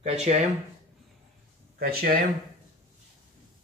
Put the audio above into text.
Качаем. Качаем.